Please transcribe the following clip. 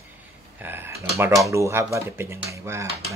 เรามาลองดูครับว่าจะเป็นยังไงว่า